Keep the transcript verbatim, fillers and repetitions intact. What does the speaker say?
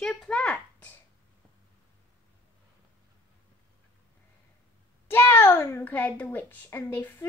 Your plait. Down, cried the witch, and they flew.